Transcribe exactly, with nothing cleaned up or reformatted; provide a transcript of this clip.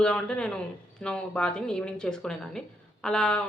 ఉంటే నేను no bathing, evening చేసుకునేదాన్ని అలా.